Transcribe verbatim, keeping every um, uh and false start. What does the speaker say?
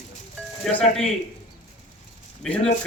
त्यासाठी मेहनत.